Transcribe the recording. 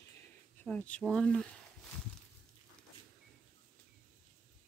So that's one.